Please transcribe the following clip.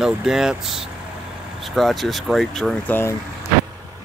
No dents, scratches, scrapes, or anything.